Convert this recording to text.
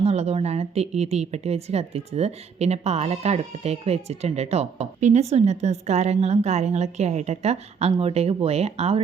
എന്നുള്ളതുകൊണ്ടാണ് ഈ തീപ്പെട്ടി വെച്ച് കത്തിച്ചത്. പിന്നെ പാലൊക്കെ അടുപ്പത്തേക്ക് വെച്ചിട്ടുണ്ട് കേട്ടോ. പിന്നെ സുന്നത്ത് നിസ്കാരങ്ങളും കാര്യങ്ങളൊക്കെ ആയിട്ടൊക്കെ അങ്ങോട്ടേക്ക് പോയേ. ആ ഒരു.